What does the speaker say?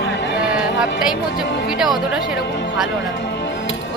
Half time হচ্ছে, মুভিটা অতটা সেরকম ভালো না।